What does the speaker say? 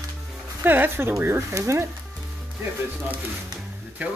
Yeah, that's for the rear, isn't it? Yeah, but it's not the tail.